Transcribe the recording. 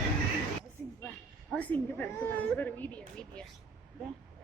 Housing இங்கே பாரு, இங்கே பாரு, இங்கே பாரு, வீடியோ வீடியோ.